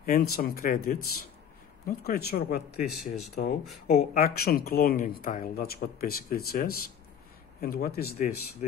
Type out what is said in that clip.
And some credits. Not quite sure what this is though. Oh, action cloning tile, that's what basically it says. And what is this?